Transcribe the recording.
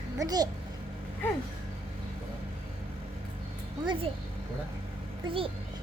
Budi. Budi. Budi.